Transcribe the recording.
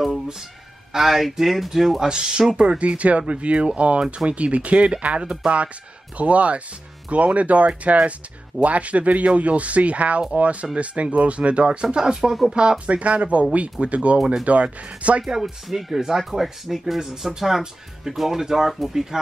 I did do a super detailed review on Twinkie the Kid out of the box, plus glow-in-the-dark test. Watch the video, you'll see how awesome this thing glows in the dark. Sometimes Funko Pops, they kind of are weak with the glow in the dark. It's like that with sneakers. I collect sneakers, and sometimes the glow in the dark will be kind